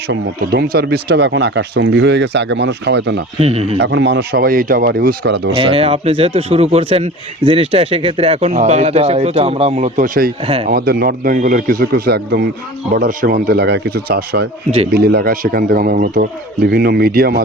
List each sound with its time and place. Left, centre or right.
0.1 s speech: right
3.4 s speech: right
3.8 s speech: right
5.5 s speech: right